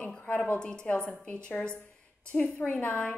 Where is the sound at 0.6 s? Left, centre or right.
Centre.